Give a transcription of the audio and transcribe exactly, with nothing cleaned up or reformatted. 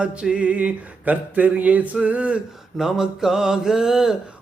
ஆச்சு. கர்த்தர் இயேசு நமக்காக.